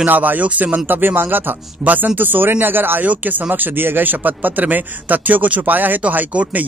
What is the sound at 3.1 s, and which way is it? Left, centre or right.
Speech, right.